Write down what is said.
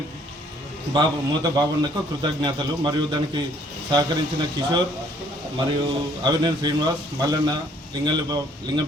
మూత బాబన్నకు కృతజ్ఞతలు. మరియు దానికి సహకరించిన కిషోర్ మరియు అవినేని శ్రీనివాస్, మల్లన్న, లింగంపల్లి.